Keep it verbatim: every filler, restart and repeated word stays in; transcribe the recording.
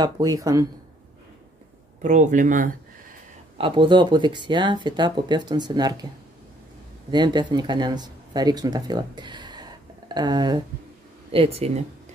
Που είχαν πρόβλημα από εδώ, από δεξιά, φυτά που πέφτουν σε νάρκη. Δεν πέθανε κανένας, θα ρίξουν τα φύλλα. Ε, έτσι είναι.